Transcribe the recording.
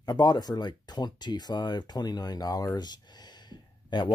I bought it for like $25, $29 at